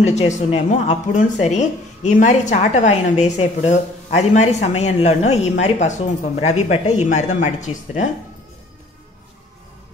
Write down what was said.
చేస్తున్నాము అప్పుడు సరే ఈ మరి చాటవాయనం వేసేప్పుడు అది మరి సమయంలోనూ ఈ మరి పశువు రవి బట్ట ఈ మారిదా మడిచిస్తారు.